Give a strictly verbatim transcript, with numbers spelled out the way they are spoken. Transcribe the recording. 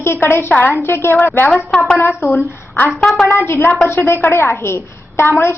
पालिकेकडे शाळांचे केवळ व्यवस्थापन असून आस्थापना जिल्हा परिषदेकडे आहे. त्यामुळे.